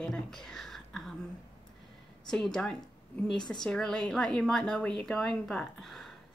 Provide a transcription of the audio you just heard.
So you don't necessarily, like, you might know where you're going, but